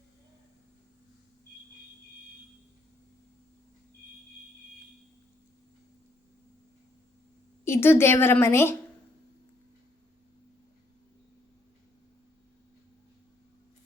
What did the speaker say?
ಇದು ದೇವರ ಮನೆ.